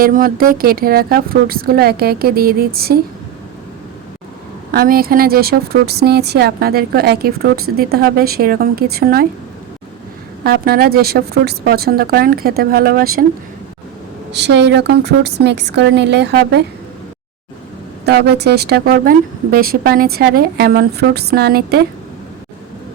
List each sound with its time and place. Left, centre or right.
0.0 s speech: right
4.7 s speech: right
10.4 s speech: right
14.3 s a woman's voice: right
18.0 s speech: right